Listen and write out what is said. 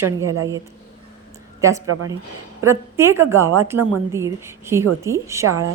घ्यायला येत. त्याचप्रमाणे प्रत्येक गावातलं मंदिर ही होती शाळा.